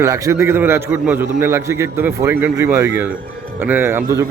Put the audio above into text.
લાગશે જ નહીં કે તમે રાજકોટમાં છો, તમને લાગશે કે તમે ફોરેન કન્ટ્રીમાં આવી ગયા છો. અને આમ તો જો.